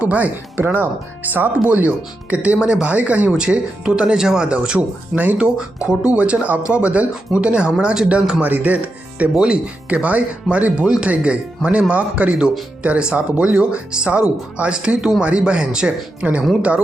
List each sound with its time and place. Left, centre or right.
0.0 s speech: right
0.5 s speech: right
5.1 s speech: right
5.5 s speech: centre
13.5 s speech: centre